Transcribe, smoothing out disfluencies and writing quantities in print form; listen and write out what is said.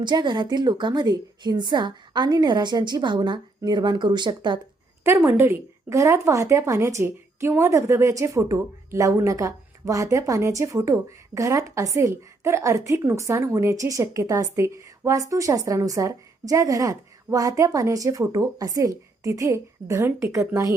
तुमच्या घरातील लोकांमध्ये हिंसा आणि निराशांची भावना निर्माण करू शकतात. तर मंडळी, घरात वाहत्या पाण्याचे किंवा धबधब्याचे फोटो लावू नका. वाहत्या पाण्याचे फोटो घरात असेल तर आर्थिक नुकसान होण्याची शक्यता असते. वास्तुशास्त्रानुसार ज्या घरात वाहत्या पाण्याचे फोटो असेल तिथे धन टिकत नाही.